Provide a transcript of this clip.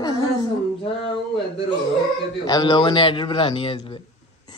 समझाऊं इधर हो। अब लोगों ने एडिट बनानी है इस पे।